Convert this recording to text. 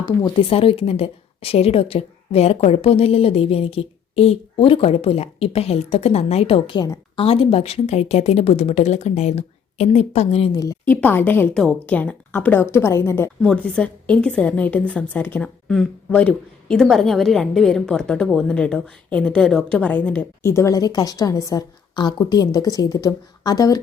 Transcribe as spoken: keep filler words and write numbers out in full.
അപ്പോൾ മൂർത്തി സാർ ചോദിക്കുന്നുണ്ട്, ശരി ഡോക്ടർ, വേറെ കുഴപ്പമൊന്നുമില്ലല്ലോ ദേവി എനിക്ക്? ഏയ് ഒരു കുഴപ്പമില്ല, ഇപ്പം ഹെൽത്തൊക്കെ നന്നായിട്ട് ഓക്കെയാണ്. ആദ്യം ഭക്ഷണം കഴിക്കാത്തതിന്റെ ബുദ്ധിമുട്ടുകളൊക്കെ ഉണ്ടായിരുന്നു, എന്നിപ്പം അങ്ങനെയൊന്നുമില്ല, ഇപ്പം ആളുടെ ഹെൽത്ത് ഓക്കെയാണ്. അപ്പോൾ ഡോക്ടർ പറയുന്നുണ്ട്, മൂർത്തി സാർ, എനിക്ക് സാറിനായിട്ടൊന്ന് സംസാരിക്കണം. ഉം, വരൂ. ഇതും പറഞ്ഞ് അവർ രണ്ടുപേരും പുറത്തോട്ട് പോകുന്നുണ്ട് കേട്ടോ. എന്നിട്ട് ഡോക്ടർ പറയുന്നുണ്ട്, ഇത് വളരെ കഷ്ടമാണ് സാർ, ആ കുട്ടി എന്തൊക്കെ ചെയ്തിട്ടും അതവർ.